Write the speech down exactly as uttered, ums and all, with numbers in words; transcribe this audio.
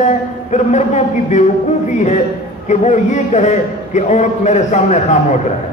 फिर मर्दों की बेवकूफ़ी है कि वो ये कहे कि औरत मेरे सामने खामोश रहे।